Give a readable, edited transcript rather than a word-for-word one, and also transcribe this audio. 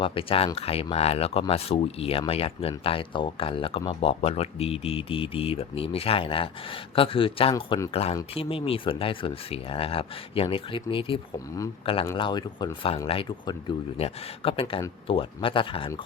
ว่าไปจ้างใครมาแล้วก็มาซูเอียมายัดเงินใต้โต๊ะกัน แล้วก็มาบอกว่ารถดีดีดีดีแบบนี้ไม่ใช่นะ ก็คือจ้างคนกลางที่ไม่มีส่วนได้ส่วนเสียนะครับ อย่างในคลิปนี้ที่ผมกำลังเล่าให้ทุกคนฟังและให้ทุกคนดูอยู่เนี่ย ก็เป็นการตรวจมาตรฐาน